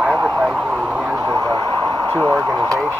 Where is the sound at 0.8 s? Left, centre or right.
Centre.